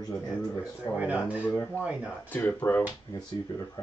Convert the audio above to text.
That druid that's all alone over there. Why not? Do it, bro. I can see through the cracks.